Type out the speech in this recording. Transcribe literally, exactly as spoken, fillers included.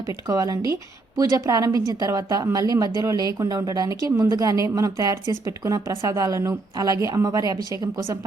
పెట్టుకోవాలండి. పూజ ప్రారంభించిన తర్వాత మళ్ళీ మధ్యలో లేకుండా ఉండడానికి ముందుగానే మనం తయారు చేసి పెట్టుకున్న ప్రసాదాలను, అలాగే అమ్మవారి అభిషేకం కోసం.